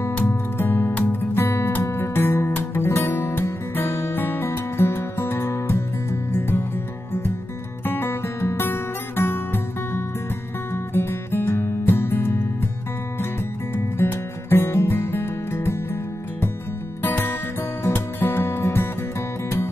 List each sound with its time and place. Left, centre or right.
0.3 s music: left
7.8 s music: left
13.9 s music: left
17.0 s music: left